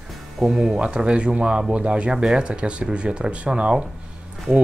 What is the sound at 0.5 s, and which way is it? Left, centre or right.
Speech, centre.